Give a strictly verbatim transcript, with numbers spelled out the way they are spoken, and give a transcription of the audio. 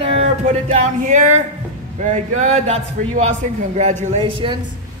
Put it down here. Very good. That's for you, Austin. Congratulations.